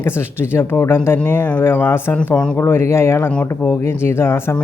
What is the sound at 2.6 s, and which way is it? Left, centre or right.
Speech, left.